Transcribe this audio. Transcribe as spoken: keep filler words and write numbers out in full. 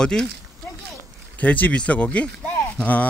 어디? 개집. 개집 있어 거기? 네. 아.